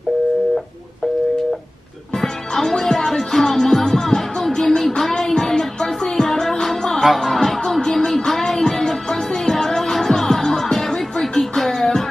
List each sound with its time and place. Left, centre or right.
2.2 s music: centre